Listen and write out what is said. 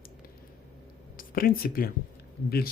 В принципі, більше.